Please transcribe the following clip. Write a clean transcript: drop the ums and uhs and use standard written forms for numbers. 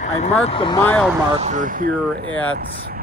I marked the mile marker here at